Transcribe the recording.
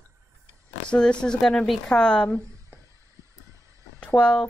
So this is going to become 12.